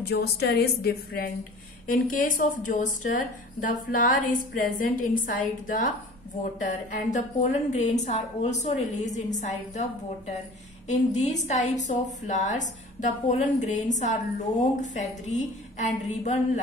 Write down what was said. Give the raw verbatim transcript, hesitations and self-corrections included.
Zoster is different. In case of zoster, the flower is present inside the water and the pollen grains are also released inside the water. In these types of flowers, the pollen grains are long, feathery and ribbon.